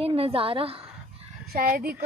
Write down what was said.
ये नज़ारा शायद ही।